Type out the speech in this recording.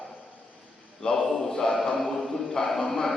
เราก็อุตส่าห์ทำบุญสุนทานมามาก